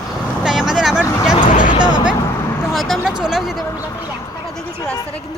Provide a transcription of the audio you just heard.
তাই আমাদের আবার রিটার্ন চলে যেতে হবে। তো হয়তো আমরা চলেও যেতে পারি, বাট এই রাস্তাটা দেখেছি, রাস্তাটা কিন্তু।